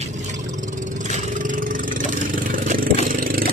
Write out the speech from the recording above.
(no speech)